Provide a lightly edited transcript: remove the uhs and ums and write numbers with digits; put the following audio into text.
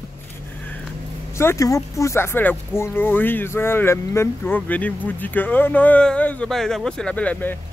Ceux qui vous poussent à faire les conneries sont les mêmes qui vont venir vous dire que oh non, ils vont se laver les mains.